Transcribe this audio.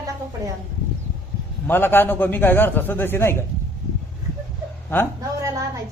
कपडे आण. मला काय नको, मी काय घरचा सदस्य नाही काय? हा. नवऱ्याला आणायचे.